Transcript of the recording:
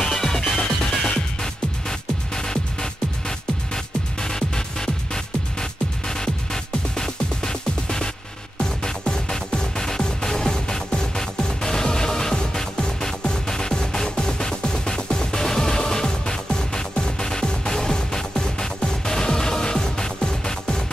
(no speech)